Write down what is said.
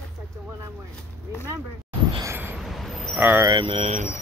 Like the one I'm wearing. Remember. All right, man.